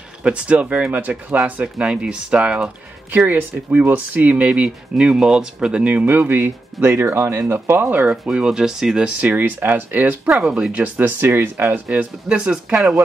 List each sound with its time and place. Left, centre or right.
0.2 s speech: centre
3.3 s speech: right
4.9 s speech: centre
6.0 s speech: right
8.3 s speech: centre
9.0 s speech: right
12.4 s speech: centre